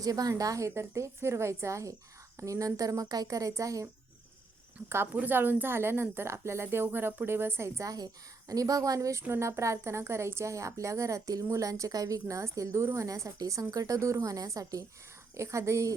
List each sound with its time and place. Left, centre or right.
0.0 s a woman's voice: right
0.7 s a woman's voice: right
5.1 s a woman's voice: right
7.9 s a woman's voice: right
15.4 s a woman's voice: right